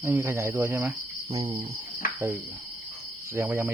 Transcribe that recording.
ไม่มีขยายตัวใช่ไหม ไม่มี เออแสดงว่ายังไม่